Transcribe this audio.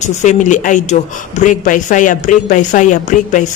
To family idol, break by fire, break by fire, break by.